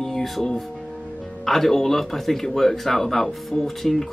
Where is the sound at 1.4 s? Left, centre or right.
Centre.